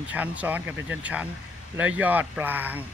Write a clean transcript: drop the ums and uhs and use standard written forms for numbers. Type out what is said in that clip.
ชั้นซ้อนกันเป็นชั้นๆและยอดปราง